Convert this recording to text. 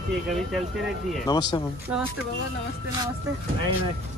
कभी चलती रहती है। नमस्ते मैम। नमस्ते बाबा, नमस्ते नमस्ते। नहीं नहीं।